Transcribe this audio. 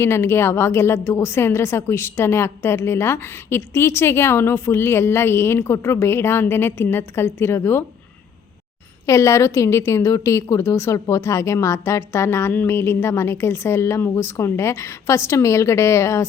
ನನಗೆ ಅವಾಗೆಲ್ಲ ದೋಸೆ ಅಂದರೆ ಸಾಕು, ಇಷ್ಟನೇ ಆಗ್ತಾ ಇರಲಿಲ್ಲ. ಇತ್ತೀಚೆಗೆ ಅವನು ಫುಲ್ ಎಲ್ಲ ಏನು ಕೊಟ್ಟರು ಬೇಡ ಅಂದೇ ತಿನ್ನೋದು ಕಲ್ತಿರೋದು. ಎಲ್ಲರೂ ತಿಂಡಿ ತಿಂದು ಟೀ ಕುಡಿದು ಸ್ವಲ್ಪ ಹೊತ್ತು ಹಾಗೆ ಮಾತಾಡ್ತಾ ನಾನು ಮೇಲಿಂದ ಮನೆ ಕೆಲಸ ಎಲ್ಲ ಮುಗಿಸ್ಕೊಂಡೆ. ಫಸ್ಟ್ ಮೇಲ್ಗಡೆ.